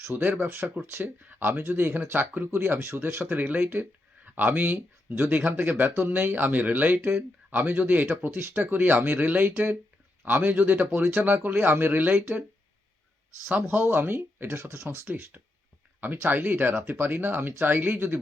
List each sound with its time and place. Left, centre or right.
0.2 s speech: right
13.5 s speech: right